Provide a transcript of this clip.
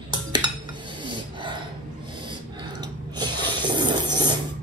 (no speech)